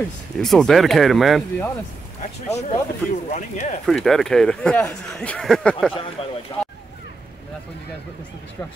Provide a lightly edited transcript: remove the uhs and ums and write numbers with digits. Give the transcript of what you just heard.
You're so dedicated, man. To be honest. Actually, sure. You were running, yeah. Pretty dedicated. Yeah. I'm John, by the way. John. And that's when you guys witnessed the destruction.